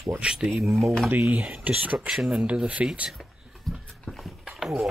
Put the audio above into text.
Watch the mouldy destruction under the feet. Oh.